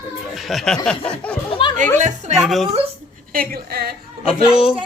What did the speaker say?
এগুলা snack. Noodles. আপু।